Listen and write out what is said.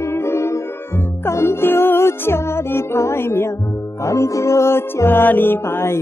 敢著这呢歹命，敢著这呢歹。